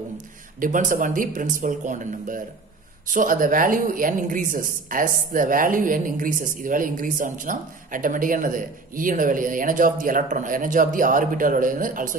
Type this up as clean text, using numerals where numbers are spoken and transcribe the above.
Depends upon the principal quantum number. So the value n increases, as the value n increases, இது value increase ஆனிச்சுன்னா ஆட்டோமேட்டிக்காக என்னது, E value, energy of the electron, energy of the orbital also.